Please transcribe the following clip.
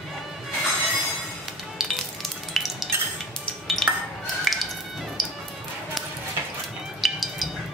(no speech)